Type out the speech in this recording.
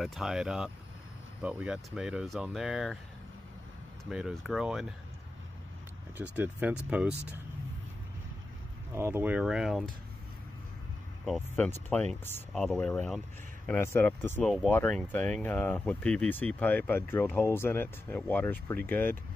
Tie it up, but we got tomatoes on there, tomatoes growing. I just did fence post all the way around, well, fence planks all the way around, and I set up this little watering thing with PVC pipe. I drilled holes in it. It waters pretty good.